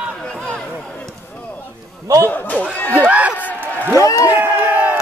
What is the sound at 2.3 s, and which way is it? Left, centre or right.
Speech, left.